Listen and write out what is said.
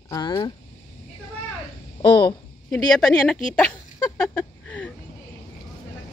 Ah. Oh, hindi yata niya nakita.